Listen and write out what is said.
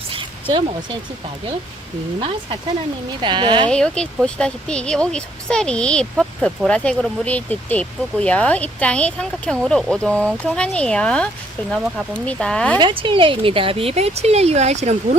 4.5cm 가격은 24,000원입니다. 네, 여기 보시다시피 여기 속살이 퍼플 보라색으로 물일 듯 예쁘고요. 입장이 삼각형으로 오동통하네요. 그리고 넘어가 봅니다. 비바칠레입니다. 비바칠레 유아시는.